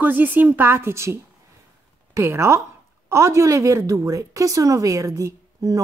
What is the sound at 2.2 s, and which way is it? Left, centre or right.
A woman's voice, right.